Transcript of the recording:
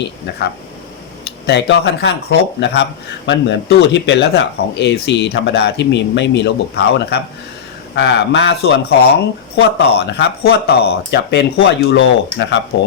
นะครับ แต่ก็ค่อนข้างครบนะครับ มันเหมือนตู้ที่เป็นลักษณะของ AC ธรรมดาที่ไม่มีระบบเพานะครับ มาส่วนของขั้วต่อนะครับขั้วต่อจะเป็นขั้วยูโรนะครับผม